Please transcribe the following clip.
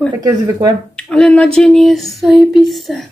Takie zwykłe. Ale nadzienie jest zajebiste.